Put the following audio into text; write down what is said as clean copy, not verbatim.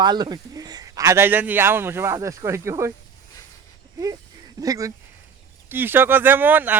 ভালো আদায় জানি এমন মশাই আদেশ করে কি হয়। দেখুন কৃষক যেমন।